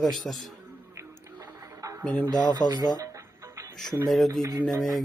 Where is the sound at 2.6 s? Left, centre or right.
Left.